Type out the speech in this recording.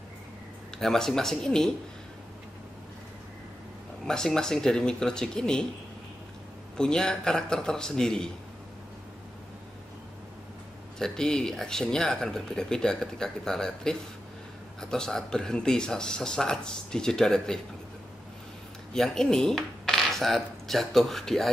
Nah, masing-masing dari microjig ini punya karakter tersendiri. Jadi actionnya akan berbeda-beda ketika kita retrieve atau saat berhenti sesaat di jeda retrieve begitu. Yang ini saat jatuh di air.